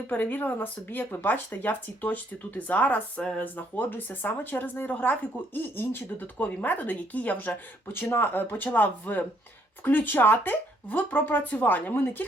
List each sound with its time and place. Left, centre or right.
0.1 s speech: left
5.7 s speech: left
6.4 s speech: left
7.9 s speech: left